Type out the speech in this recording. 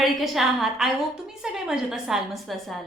कशा आहात? I hope तुम्ही सगळे मजेत असाल, मस्त असाल.